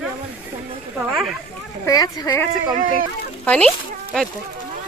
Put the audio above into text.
বাবা, হয়ে গেছে, হয়ে গেছে, কমপ্লিট। হয়নি? এই তো।